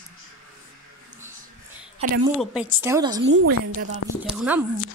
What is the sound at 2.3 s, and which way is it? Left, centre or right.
Speech, centre.